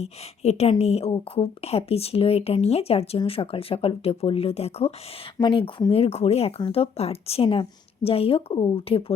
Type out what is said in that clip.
এটা নে। ও খুব হ্যাপি ছিল এটা নিয়ে, যার জন্য সকাল সকাল উঠে পড়লো। দেখো মানে ঘুমের ঘোরে এখনও তো পারছে না, যাই হোক ও উঠে পড়ল।